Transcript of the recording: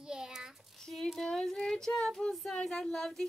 Yeah. She knows her chapel songs. I love to